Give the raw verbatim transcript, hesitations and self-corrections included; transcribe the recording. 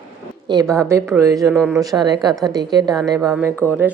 এভাবে প্রয়োজন অনুসারে কাঁথাটিকে ডানে বামে করে।